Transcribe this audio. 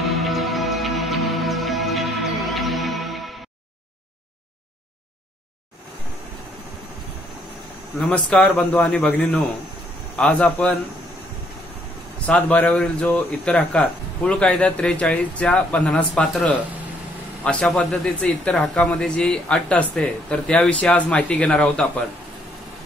नमस्कार बंधू आणि भगिनींनो, आज आपण सातबाऱ्यावरील जो इतर हक्कात कुळ कायदा 43च्या बंधनास पात्र अशा पद्धतीचे इतर हक्कामध्ये जी अट असते तर त्याविषयी आज माहिती घेणार आहोत आपण.